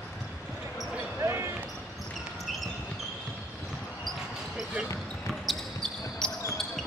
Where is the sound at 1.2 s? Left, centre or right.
Right.